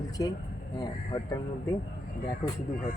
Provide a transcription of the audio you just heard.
হ্যাঁ, ঘরটার মধ্যে দেখো শুধু ঘর।